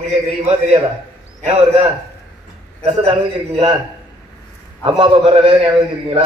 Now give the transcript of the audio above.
உங்களுக்கே தெரியுமா தெரியாதா? ஞாபகம் இருக்கா? கஷ்டத்தை அனுபவிச்சிருக்கீங்களா? அம்மா அப்பா படுற வேதனை அனுபவிச்சிருக்கீங்களா?